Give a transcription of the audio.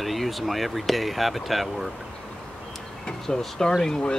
That I use in my everyday habitat work. So starting with